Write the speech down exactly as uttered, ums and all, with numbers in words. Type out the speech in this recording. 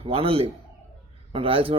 వానలు లేవు. మన రాయలసీమ.